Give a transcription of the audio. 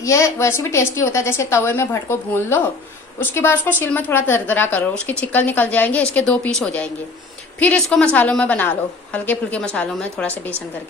ये वैसे भी टेस्टी होता है। जैसे तवे में भट को भून लो, उसके बाद उसको सिल में थोड़ा दरदरा करो, उसके छिक्कल निकल जाएंगे, इसके 2 पीस हो जाएंगे। फिर इसको मसालों में बना लो, हल्के फुल्के मसालों में थोड़ा सा बेसन करके।